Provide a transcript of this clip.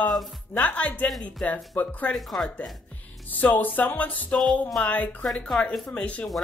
Not identity theft, but credit card theft. So someone stole my credit card information when